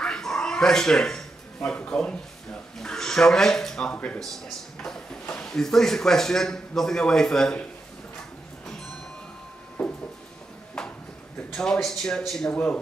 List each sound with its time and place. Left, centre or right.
0.0 s dog: centre
1.7 s speech: centre
4.2 s speech: centre
9.8 s a sound: centre
11.5 s speech: centre